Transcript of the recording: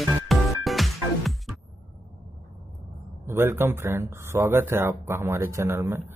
Welcome friend, स्वागत है आपका हमारे चैनल में।